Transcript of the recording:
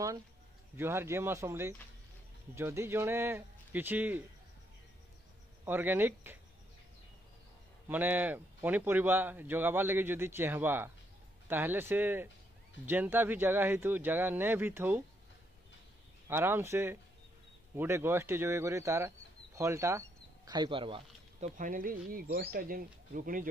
ଜୁହାର, ଜୟ ମା ସମଲେଇ। ଯଦି ଜଣେ କିଛି ଅର୍ଗାନିକ୍ ମାନେ ପନିପରିବା ଜଗାବାର୍ ଲାଗି ଯଦି ଚାହେଁବା, ତାହେଲେ ସେ ଯେନ୍ତା ବି ଜାଗା ହେଇଥାଉ, ଜାଗା ନେ ବି ଥାଉ, ଆରାମସେ ଗୁଟେ ଗଛଟେ ଜଗେଇ କରି ତାର୍ ଫଲ୍ଟା ଖାଇପାରବା। ତ ଫାଇନାଲି ଇ ଗଛଟା ଯେନ୍ ରୁକୁଣୀ।